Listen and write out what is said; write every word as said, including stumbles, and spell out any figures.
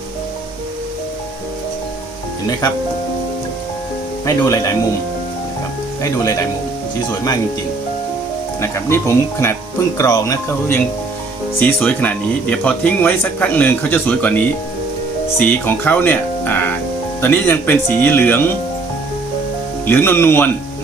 เห็นไหมครับ ให้ดูหลาย ๆ มุมนะครับให้ดูหลาย ๆ มุม สีสวยมากจริงๆนะครับ นี่ผมขนาดเพิ่งกรองนะเขายัง สีสวยขนาดนี้ เดี๋ยวพอทิ้งไว้สักพักหนึ่งเขาจะสวยกว่านี้ สีของเขาเนี่ยอ่าตอนนี้ยังเป็นสีเหลือง เหลืองนวลๆ